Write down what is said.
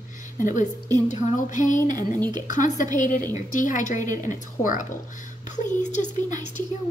And it was internal pain, and then you get constipated and you're dehydrated and it's horrible. Please just be nice to your